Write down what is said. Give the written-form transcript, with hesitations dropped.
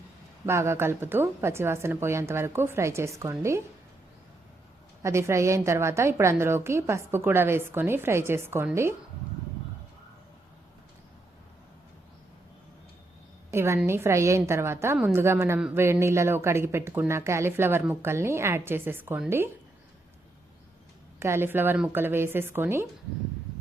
బాగా కలుపుతూ పచ్చివాసన పోయేంత వరకు ఫ్రై చేసుకోండి. అది ఫ్రై అయిన తర్వాత ఇప్పుడు అందులోకి పసుపు కూడా వేసుకొని ఫ్రై చేసుకోండి. ఇవన్నీ ఫ్రై అయిన తర్వాత ముందుగా మనం వేడి నీళ్ళలో కడిగి పెట్టుకున్న క్యాలీఫ్లవర్ ముక్కల్ని యాడ్ చేసేసుకోండి. క్యాలీఫ్లవర్ ముక్కలు వేసేసుకొని.